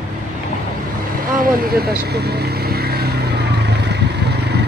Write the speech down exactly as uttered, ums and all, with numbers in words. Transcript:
А вон идет аж.